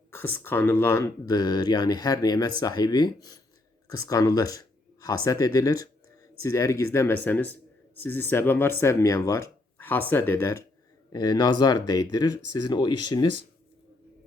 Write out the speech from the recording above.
Kıskanılandır. Yani her nimet sahibi kıskanılır, haset edilir. Siz eğer gizlemeseniz sizi seven var, sevmeyen var. Haset eder, nazar değdirir. Sizin o işiniz.